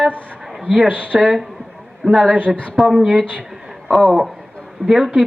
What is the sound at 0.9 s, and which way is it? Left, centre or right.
Speech, right.